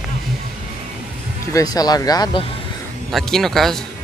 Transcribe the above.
Aqui vai ser alargado, ó. Aqui no caso.